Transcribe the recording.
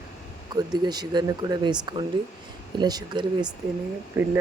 కొద్దిగా షుగర్ని కూడా వేసుకోండి. ఇలా షుగర్ వేస్తేనే పిల్లలు.